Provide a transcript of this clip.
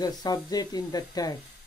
The subject in the tag.